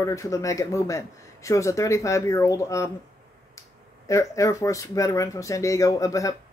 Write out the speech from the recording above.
To the MAGA movement. She was a 35-year-old Air Force veteran from San Diego.